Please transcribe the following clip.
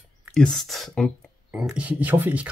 ist, und ich hoffe, ich